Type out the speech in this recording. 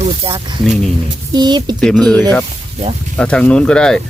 รู้จัก นี่นี่นี่ อีปิ เต็มเลยครับ เดี๋ยว เอาทางนู้นก็ได้